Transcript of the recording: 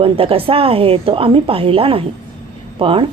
भगवंत कसा आहे तो आम्ही पाहिला नाही, पण.